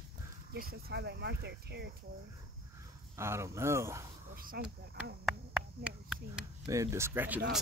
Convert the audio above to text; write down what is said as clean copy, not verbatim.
Guess that's how they mark their territory. I don't know. Or something. I don't know. I've never seen. They're just scratching themselves.